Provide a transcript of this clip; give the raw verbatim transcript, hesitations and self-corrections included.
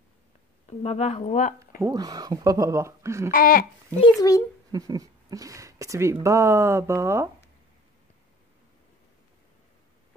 بابا هو هو هو بابا. آه اللي زوين. كتبي بابا.